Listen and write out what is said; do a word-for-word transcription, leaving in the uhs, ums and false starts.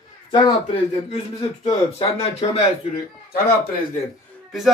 Cənab Prezident, üzümüzü tutub səndən kömək istəyirik. Cənab Prezident, bizə.